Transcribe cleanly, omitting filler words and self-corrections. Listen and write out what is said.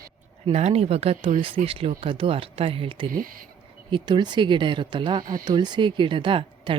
ನಾನಿವಾಗ ತುಳಸಿ ಶ್ಲೋಕದ್ದು ಅರ್ಥ ಹೇಳ್ತೀನಿ. ಈ ತುಳಸಿ ಗಿಡ ಇರುತ್ತಲ್ಲ, ಆ ತುಳಸಿ ಗಿಡದ.